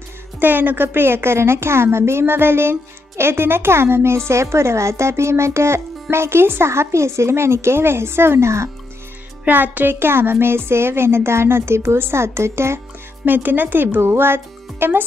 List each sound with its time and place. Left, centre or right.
0.4 s a woman's voice: right
9.5 s a woman's voice: right
13.2 s speech: right